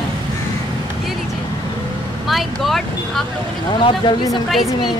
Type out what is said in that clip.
ये लीजिए। My God, आप लोगों ने तो मतलब मैम, आप जल्दी मिलते भी नहीं।